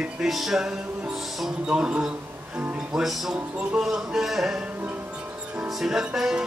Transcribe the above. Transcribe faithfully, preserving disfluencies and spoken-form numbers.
Les pêcheurs sont dans l'eau, les poissons au bordel. C'est la pêche.